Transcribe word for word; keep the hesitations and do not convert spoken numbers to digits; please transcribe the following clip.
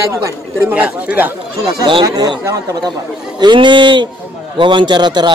Ajukan. Terima kasih. Sudah. Sudah, Dan, ya. Jangan tambah-tambah. Ini wawancara terakhir.